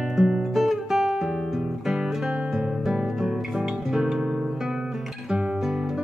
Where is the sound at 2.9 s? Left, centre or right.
Centre.